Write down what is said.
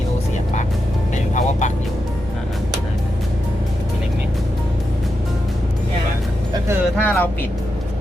รูเสียบปลั๊กเป็น power ปลั๊กอยู่ อ่าได้ มีอะไรไหมเนี่ยนะก็คือถ้าเราปิด